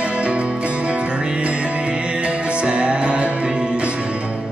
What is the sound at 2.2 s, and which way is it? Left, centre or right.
Music, right.